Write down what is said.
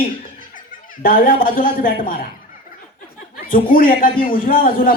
डाव्या बाजूलाच बॅट मारा, चुकून एखादी उजव्या बाजूला.